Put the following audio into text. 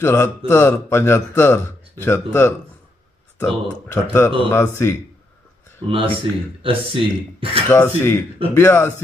74, 75, 76, 78, 79, 79, 80, 81, 82।